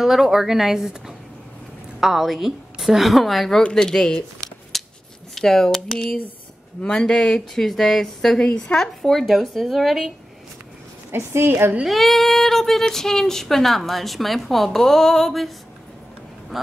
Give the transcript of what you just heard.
A little organized Ollie. So I wrote the date. So he's Monday, Tuesday. So he's had 4 doses already. I see a little bit of change, but not much. My poor Bobbies. My